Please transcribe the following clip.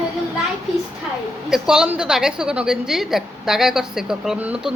Life style. কলম দিয়ে দাগাইছো কেন গেঞ্জি? দেখ দাগাই করছে কলম নতুন।